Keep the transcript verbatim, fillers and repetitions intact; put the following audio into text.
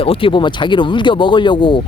어떻게 보면 자기를 울겨 먹으려고.